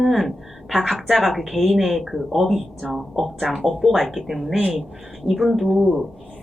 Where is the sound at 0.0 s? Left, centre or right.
Centre.